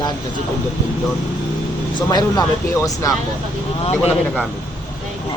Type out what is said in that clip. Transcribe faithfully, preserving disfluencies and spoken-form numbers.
Kasi pindot-pindot. So mayroon na, may P O S na ako. Hindi ko lang ginagamit.